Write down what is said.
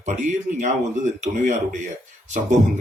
படீர்னு ஞாபகம் வந்தது என் துணைவியாருடைய சம்பவங்கள்.